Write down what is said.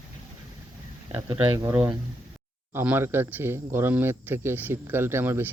এতটাই গরম। আমার কাছে গরমের থেকে শীতকালটা আমার বেশি।